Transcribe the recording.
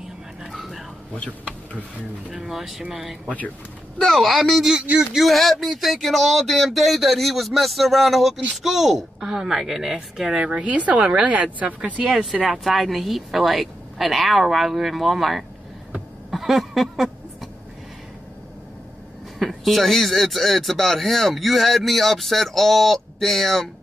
Watch your perfume. You done lost your mind. Watch your. No, I mean, you had me thinking all damn day that he was messing around and hooking school. Oh my goodness, get over. He's the one really had to suffer because he had to sit outside in the heat for like an hour while we were in Walmart. So it's about him. You had me upset all damn